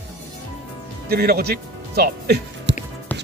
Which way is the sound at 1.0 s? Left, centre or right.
Right.